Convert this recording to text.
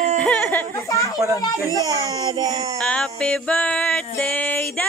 Happy birthday,